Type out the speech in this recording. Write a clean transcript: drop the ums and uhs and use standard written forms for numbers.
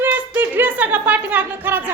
वेळेस ते ड्रेस सगळा पाठीमागणं खराब झाला.